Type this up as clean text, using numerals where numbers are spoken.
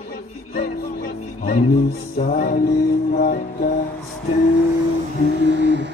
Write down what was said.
On this solid rock I stand here.